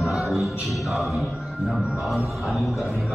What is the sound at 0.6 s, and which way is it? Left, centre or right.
A man's voice, centre.